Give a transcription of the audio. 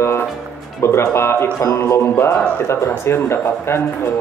Beberapa event lomba kita berhasil mendapatkan.